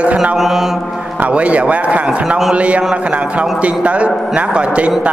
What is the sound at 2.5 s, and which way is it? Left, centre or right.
Speech, right.